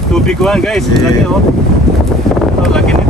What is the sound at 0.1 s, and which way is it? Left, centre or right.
Speech, centre.